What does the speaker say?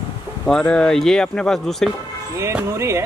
और ये अपने पास दूसरी? ये नूरी है।